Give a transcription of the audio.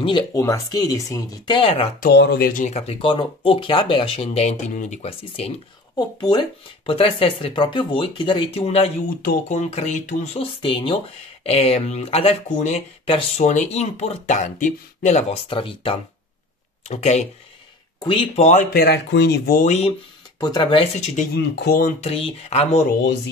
O maschile dei segni di terra, Toro, Vergine, Capricorno, o che abbia l'ascendente in uno di questi segni, oppure potreste essere proprio voi che darete un aiuto concreto, un sostegno ad alcune persone importanti nella vostra vita. Ok? Qui poi per alcuni di voi potrebbero esserci degli incontri amorosi.